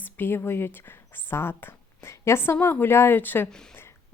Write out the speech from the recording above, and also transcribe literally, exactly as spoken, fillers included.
Співають сад. Я сама, гуляючи